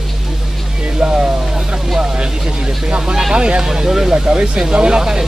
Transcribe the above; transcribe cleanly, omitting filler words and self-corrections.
La otra jugada. Pero dice si le pega, no, con la cabeza. Solo en la cabeza. En la cabeza.